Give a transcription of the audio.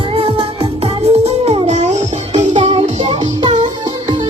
ว่ากันเมื่อไรจึงได้เจอกัน